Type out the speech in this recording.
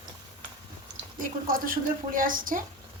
দেখুন কত সুন্দর ফুলে আসছে।